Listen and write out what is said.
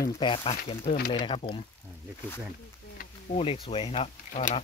18 มาเขียนเพิ่มเลยนะครับผม เลขธูปกัน โอ้ เลขสวยเนาะพ่อเนาะ